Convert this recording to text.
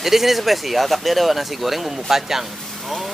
Jadi sini spesial, tak dia ada nasi goreng bumbu kacang. Oh.